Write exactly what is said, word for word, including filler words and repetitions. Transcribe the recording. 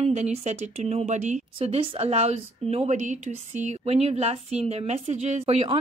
Then you set it to nobody. So this allows nobody to see when you've last seen their messages. For your